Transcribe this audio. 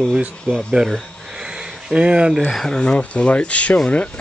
At least a lot better. And I don't know if the light's showing it.